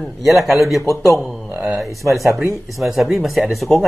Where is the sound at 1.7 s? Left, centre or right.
Centre.